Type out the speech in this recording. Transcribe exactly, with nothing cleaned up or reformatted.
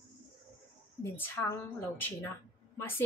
Min chhang lo thin a, mahse.